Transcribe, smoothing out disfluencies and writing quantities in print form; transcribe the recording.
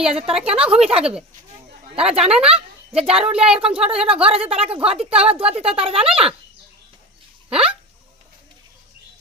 আছে, তারা কেন ঘুমিয়ে থাকবে? তারা জানে না যে জারুলিয়া এরকম ছোট ছোট ঘর আছে, তারাকে ঘর দিতে হবে, দুয়ার দিতে হবে, তারা জানে না? হ্যাঁ।